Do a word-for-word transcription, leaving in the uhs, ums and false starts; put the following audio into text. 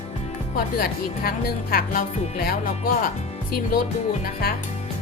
พอเดือดอีกครั้งหนึ่งผักเราสุกแล้วเราก็ชิมรสดูนะคะ